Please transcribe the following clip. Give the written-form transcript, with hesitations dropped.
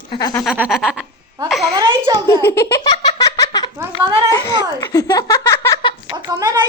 Lan kamerayı çaldı. Lan kamerayı koy. Lan kamerayı.